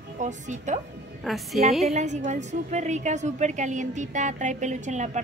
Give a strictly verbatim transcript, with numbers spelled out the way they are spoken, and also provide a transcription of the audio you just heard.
Osito. ¿Ah, sí? La tela es igual súper rica, súper calientita, trae peluche en la parte.